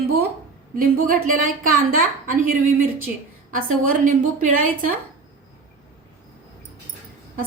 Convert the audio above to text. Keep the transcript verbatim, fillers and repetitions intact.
लिंबू लिंबू घातलेला आहे, कांदा आणि हिरवी मिरची. असं वर लिंबू पिळायचं.